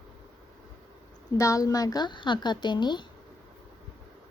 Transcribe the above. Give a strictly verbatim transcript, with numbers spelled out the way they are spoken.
ದಾಲ್ ಮ್ಯಾಗ ಹಾಕತೇನಿ.